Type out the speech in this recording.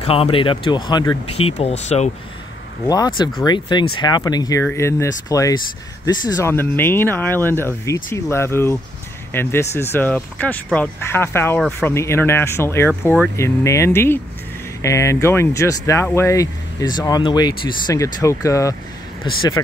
Accommodate up to 100 people. So lots of great things happening here in this place. This is on the main island of Viti Levu, and this is, gosh, about half hour from the international airport in Nadi. And going just that way is on the way to Sigatoka Pacific.